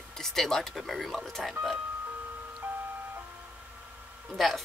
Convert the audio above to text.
Just stay locked up in my room all the time, but that